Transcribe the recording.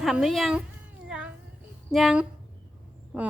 ทำหรือยัง ยัง ยัง